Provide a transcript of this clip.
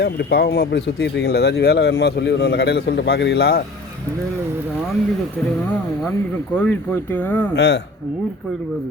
அப்படி பாவமாக அப்படி சுற்றிட்டு இருக்கீங்களா? ஏதாச்சும் வேலை வேணுமா சொல்லி விடுறேன். அந்த கடையில் சொல்லிட்டு பார்க்குறீங்களா? இல்லை இல்லை, ஒரு ஆன்மீக தெரியும். ஆன்மீகம் கோவில் போயிட்டு ஊர் போயிடுவார்.